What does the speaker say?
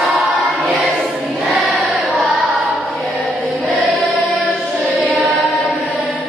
Nie zginęła, kiedy my żyjemy.